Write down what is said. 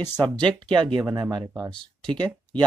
Subject क्या given है हमारे पास, ठीक है, या।